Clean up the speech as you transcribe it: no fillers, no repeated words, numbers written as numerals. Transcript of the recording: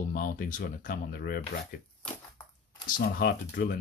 Mounting is going to come on the rear bracket. It's not hard to drill and